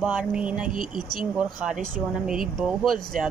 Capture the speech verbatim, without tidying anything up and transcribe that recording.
बार में ही ना ये इचिंग और ख़ारिश जो है ना मेरी बहुत ज़्यादा।